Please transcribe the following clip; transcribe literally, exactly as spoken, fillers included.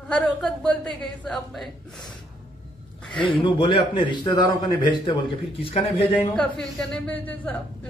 हर वक्त बोलते गई साहब मैं। नहीं, इन्हों बोले अपने रिश्तेदारों का ने भेजते बोल के, फिर किसका ने भेजा इन्हों? कफील का ने भेजे साहब।